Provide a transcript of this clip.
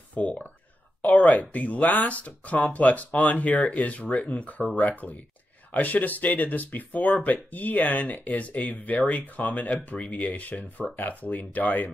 4. All right, the last complex on here is written correctly. I should have stated this before, but EN is a very common abbreviation for ethylenediamine.